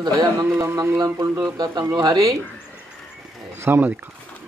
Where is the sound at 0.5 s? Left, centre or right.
Right.